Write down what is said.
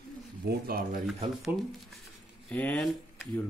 Both are very helpful, and your